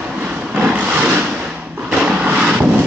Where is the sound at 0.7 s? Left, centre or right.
Right.